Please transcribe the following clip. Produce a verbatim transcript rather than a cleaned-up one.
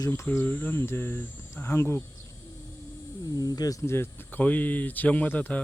오줌풀은 이제 한국에 이제 거의 지역마다 다.